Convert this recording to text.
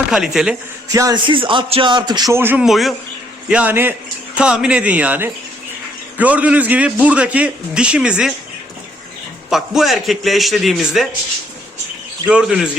Kaliteli. Yani siz atacağı artık şovjun boyu yani tahmin edin yani. Gördüğünüz gibi buradaki dişimizi bak bu erkekle eşlediğimizde gördüğünüz gibi.